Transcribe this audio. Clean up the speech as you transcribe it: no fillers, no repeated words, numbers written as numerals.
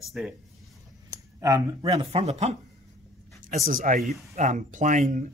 There. Around the front of the pump, this is a plain